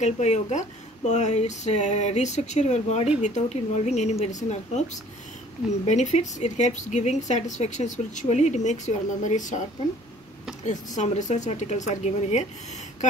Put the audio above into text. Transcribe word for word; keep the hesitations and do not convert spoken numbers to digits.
Kalpa Yoga, uh, it's uh, restructure your body without involving any medicine or herbs. Mm, Benefits: it helps giving satisfaction spiritually, it makes your memory sharpen. Yes, some research articles are given here.